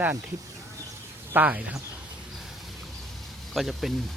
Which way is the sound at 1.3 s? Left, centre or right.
Right.